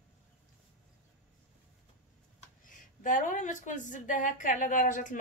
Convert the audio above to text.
ضروري ما تكون الزبدة هكا على درجه.